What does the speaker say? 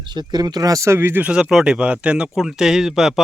शेतकरी मित्रांनो, हा 26 दिवसाचा प्लॉट आहे. पहा, त्यांना कोणत्याही.